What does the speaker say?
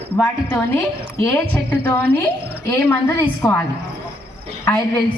వాటితోని ఏ చెట్టుతోని ఏ మందు తీసుకోవాలి ఆయుర్వేదిక్.